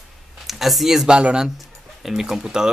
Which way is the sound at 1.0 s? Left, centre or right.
Right.